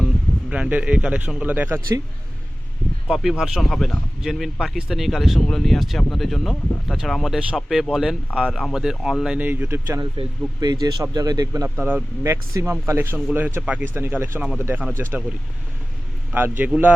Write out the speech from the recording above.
ব্র্যান্ডের এই কালেকশনগুলো দেখাচ্ছি, কপি ভার্সন হবে না, জেনুইন পাকিস্তানি এই কালেকশনগুলো নিয়ে আসছি আপনাদের জন্য। তাছাড়া আমাদের শপে বলেন আর আমাদের অনলাইনে ইউটিউব চ্যানেল, ফেসবুক পেজে সব জায়গায় দেখবেন আপনারা ম্যাক্সিমাম কালেকশনগুলো হচ্ছে পাকিস্তানি কালেকশন আমাদের দেখানোর চেষ্টা করি। আর যেগুলা